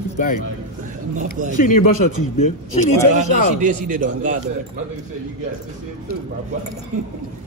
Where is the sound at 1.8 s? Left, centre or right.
Left.